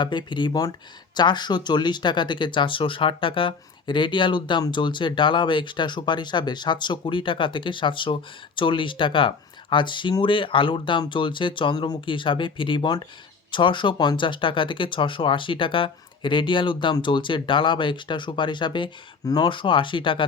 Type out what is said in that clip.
Free bond 440 টাকা থেকে 460 টাকা। রেডি আলুর দাম চলছে ডালা বা এক্সট্রা সুপার হিসাবে 720 টাকা থেকে 740 টাকা। আজ সিঙ্গুরে আলুর দাম চলছে চন্দ্রমুখী হিসাবে ফ্রি বন্ড 650 টাকা থেকে 680 টাকা। রেডি আলুর দাম চলছে ডালা বা এক্সট্রা সুপার হিসাবে 980 টাকা।